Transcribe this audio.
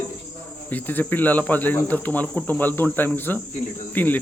म्हणजे तिच्या पिल्लाला पाजल्यानंतर तुम्हाला कुटुंबाला दोन टायमिंगचं 3 लिटर. 3 लिटर.